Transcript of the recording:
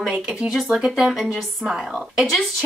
Make if you just look at them and just smile. It just